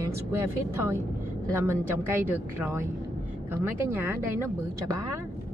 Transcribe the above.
Square feet thôi là mình trồng cây được rồi. Còn mấy cái nhà ở đây nó bự chà bá.